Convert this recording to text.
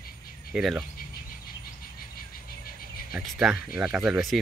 Mírenlo. Aquí está la casa del vecino.